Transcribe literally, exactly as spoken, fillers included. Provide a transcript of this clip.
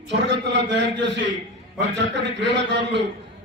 చురకత్తులా తయారు చేసి మరి చక్కటి క్రీడాకారులు.